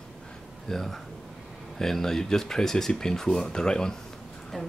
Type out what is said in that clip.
Yeah. And you just press here, see painful, the right one. The